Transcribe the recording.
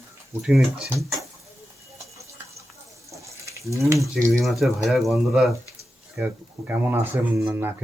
উঠিয়ে নিচ্ছি। চিংড়ি মাছের ভাজার গন্ধটা কেমন আসে নাকে।